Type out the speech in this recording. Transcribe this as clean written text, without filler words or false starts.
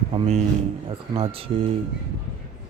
আমি এখন আছি।